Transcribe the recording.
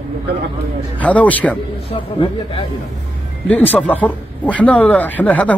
هذا واش كان لانصاف الآخر، وحنا هذا.